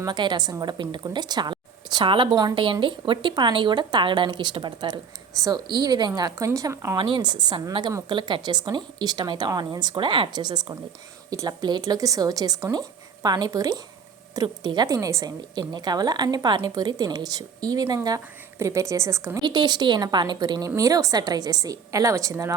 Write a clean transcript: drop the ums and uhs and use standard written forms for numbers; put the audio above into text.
నిమ్మకాయ రసం కూడా పిండుకుంటే చాలా చాలా బాగుంటాయండి. వట్టి పానీ కూడా తాగడానికి ఇష్టపడతారు. సో ఈ విధంగా కొంచెం ఆనియన్స్ సన్నగా ముక్కలు కట్ చేసుకొని ఇష్టమైతే ఆనియన్స్ కూడా యాడ్ చేసేసుకోండి. ఇట్లా ప్లేట్లోకి సర్వ్ చేసుకుని పానీపూరి తృప్తిగా తినేసేయండి. ఎన్ని కావాలో అన్ని పానీపూరి తినేయచ్చు. ఈ విధంగా ప్రిపేర్ చేసేసుకుని ఈ టేస్టీ అయిన పానీపూరిని మీరు ఒకసారి ట్రై చేసి ఎలా వచ్చిందో.